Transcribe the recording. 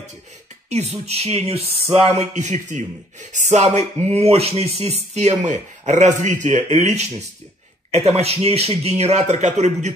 К изучению самой эффективной, самой мощной системы развития личности. Это мощнейший генератор, который будет